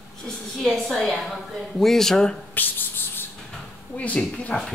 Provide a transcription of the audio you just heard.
Yes, I am. Weezer. Psst, psst, psst. Wheezy, get up.